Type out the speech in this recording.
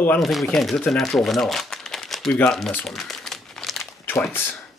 I don't think we can because it's a natural vanilla. We've gotten this one twice.